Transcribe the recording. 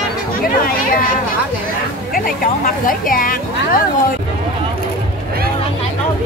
Cái này chọn mặt gửi vàng người.